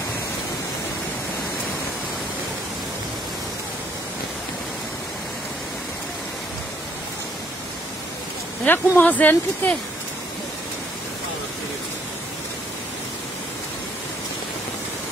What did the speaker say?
Як у магазин піти?